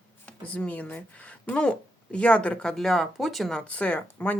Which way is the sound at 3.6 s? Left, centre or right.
Left.